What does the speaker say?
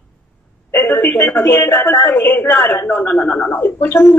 Eso sí te entiendo, pues porque claro. No. Escúchame.